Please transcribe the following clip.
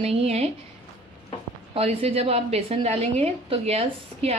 नहीं है। और इसे जब आप बेसन डालेंगे तो गैस की।